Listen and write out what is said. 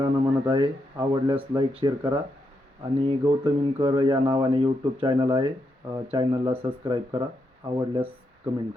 गाणं म्हणत आहे. आवडल्यास लाईक, शेअर करा आणि गौतम इनकर या नावाने यूट्यूब चॅनल आहे, चॅनलला सबस्क्राईब करा. आवडल्यास कमेंट.